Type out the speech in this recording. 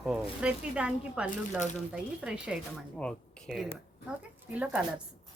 ప్రతి దానికి పళ్ళు, బ్లౌజ్ ఉంటాయి. ఫ్రెష్ ఐటమ్ అండి. ఓకే, దీనిలో కలర్స్.